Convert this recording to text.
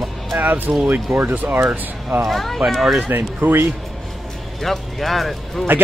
Absolutely gorgeous art by an artist named Pui. Yep, you got it. Pui.